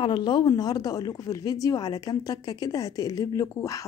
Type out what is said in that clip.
على الله. والنهارده أقول لكم في الفيديو على كام تكه كده هتقلب لكم.